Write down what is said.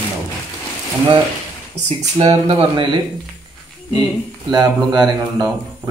ഉണ്ടാവും. നമ്മൾ 6 ലെയറിന്റെ പറഞ്ഞതിൽ ഈ ലാബിളും കാര്യങ്ങളും ഉണ്ടാവും.